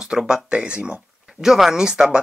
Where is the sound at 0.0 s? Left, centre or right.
Centre.